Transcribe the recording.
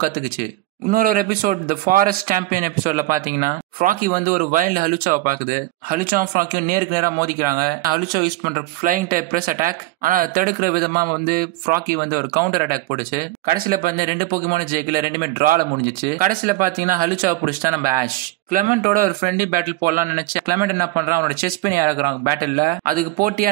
கத்துக்குச்சு. இன்னொரு ஒரு episode the forest champion எபிசோட்ல பாத்தீங்கன்னா ஃப்ராக்கி வந்து ஒரு வைல்டு ஹலுச்சாவை பாக்குது. ஹலுச்சாவும் ஃப்ராக்கியும் நேருக்கு நேராக மோதிக்கிறாங்க. ஹலுச்சா யூஸ் பண்ற flying type press attack, ஆனா அதை தடுக்கிற விதமா வந்து ஃப்ராக்கி வந்து ஒரு கவுண்டர் அட்டாக் போட்டுச்சு. கடைசியில பார்த்தீங்கன்னா ரெண்டு போக்கிமான ஜெயிக்கல, ரெண்டுமே டிரால முடிஞ்சிச்சு. கடைசியில பாத்தீங்கன்னா ஹலுச்சாவை பிடிச்சிட்டா நம்ம ஆஷ். கிளமெண்டோட ஒரு ஃப்ரெண்ட்லி பேட்டில் போடலாம்னு நினைச்சு கிளமெண்ட் என்ன பண்றான், அவனோட செஸ் பண்ணி இறக்குறான் பேட்டில். அதுக்கு போட்டியா.